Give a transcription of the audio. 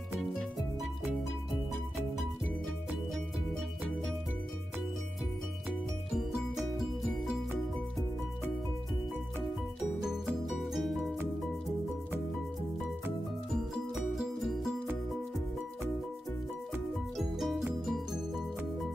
(no speech)